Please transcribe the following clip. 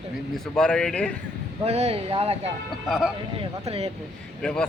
మీ Subbarao AD? రేపు.